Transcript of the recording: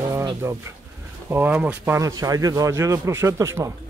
A, dobro. Ovamo Spanoć, ajde dođe da prošetaš malo.